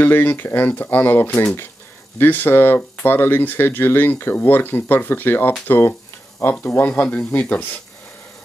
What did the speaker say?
Link and analog link. This Paralinx HG link working perfectly up to 100 meters.